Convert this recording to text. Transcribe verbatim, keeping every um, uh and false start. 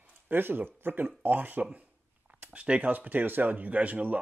This is a freaking awesome steakhouse potato salad you guys are gonna love.